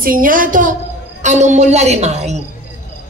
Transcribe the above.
Insegnato a non mollare mai.